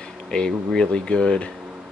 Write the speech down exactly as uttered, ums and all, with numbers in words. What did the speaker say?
A really good.